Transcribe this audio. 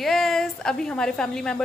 Yes, अभी हमारे family member.